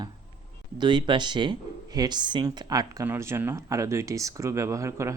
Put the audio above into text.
দুই পাশে head sync আটকানোর জন্য আরও দুইটি স্ক্রু ব্যবহার করা।